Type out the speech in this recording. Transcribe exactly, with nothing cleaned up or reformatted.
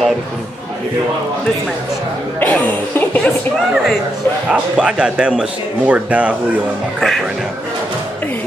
Excited for the, for the video? This much. That much. This much. I, I got that much more Don Julio in my cup right now.